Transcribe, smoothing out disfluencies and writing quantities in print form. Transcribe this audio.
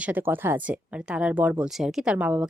সাথে কথা আছে, মানে তারার বর বলছে আর কি, তার মা বাবা।